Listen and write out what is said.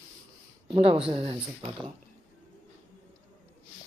மூன்றாவது question answer பார்க்கலாம்.